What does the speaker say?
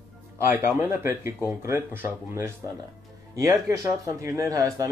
Այդ ամենը պետք է կոնկրետ մշակումներ ստանա։ Իհարկե շատ խնդիրներ Հայաստանի։